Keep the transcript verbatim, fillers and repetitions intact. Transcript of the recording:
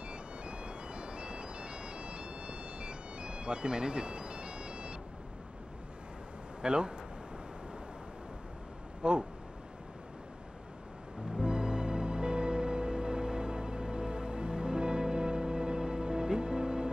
Party manager. Hello? ඔව්. ඉතින්?